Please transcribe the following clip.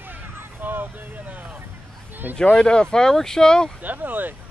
Oh, do you now? Enjoy the fireworks show? Definitely.